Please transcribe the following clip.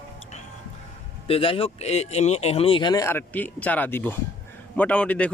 তো যাই হোক, আমি এখানে আরেকটি চারা দিব। মোটামুটি দেখুন।